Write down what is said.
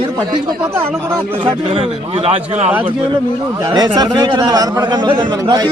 మీరు పట్టించుకోకపోతే వాళ్ళు కూడా ఈ రాజకీయంలో రాజకీయంలో మీరు లేదు సార్, ఫ్యూచర్ బాధపడకండి, వద్దండి మనం.